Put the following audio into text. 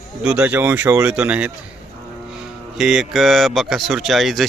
दुधाच्या वंशावळीतून आहेत. हे एक बकासूरच्या आई.